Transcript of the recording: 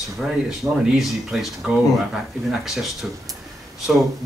It's not an easy place to go or have even access to. So.